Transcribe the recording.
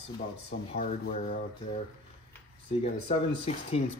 About some hardware out there. So you got a 7/16.